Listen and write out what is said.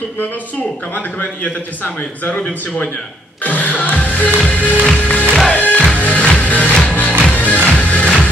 Тут на носу. Команда КВН, и это те самые «Зарубим сегодня».